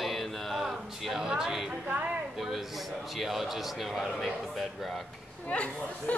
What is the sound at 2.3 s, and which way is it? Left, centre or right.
Speech, centre.